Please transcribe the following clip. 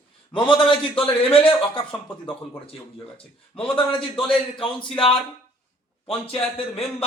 মমতা ব্যানার্জির দলের এমএলএ ওয়াকফ সম্পত্তি দখল করেছে, এই অভিযোগ আছে। মমতা ব্যানার্জির দলের কাউন্সিলর, পঞ্চায়েতের মেম্বার।